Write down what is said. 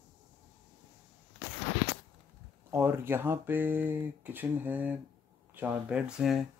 और यहाँ पे किचन है, 4 बेड्स हैं।